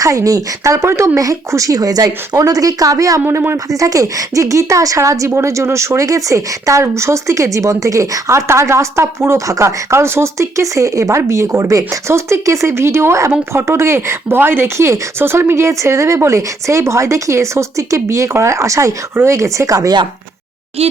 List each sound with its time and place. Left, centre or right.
0.0 s speech: right
3.2 s speech: right